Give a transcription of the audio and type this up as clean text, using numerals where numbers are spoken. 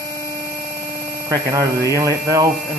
Cracking over the inlet valve.